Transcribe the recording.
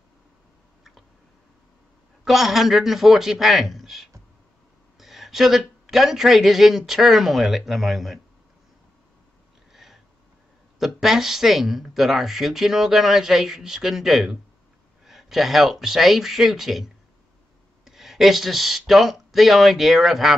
got £140. So the gun trade is in turmoil at the moment. The best thing that our shooting organisations can do to help save shooting is to stop the idea of having